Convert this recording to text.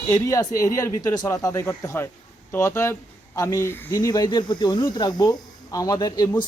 Area আছে, এরিয়ার ভিতরে সালাত আদায় করতে হয়। তো অতএব আমি দিনী ভাইদের প্রতি অনুরোধ রাখবো, আমাদের এই।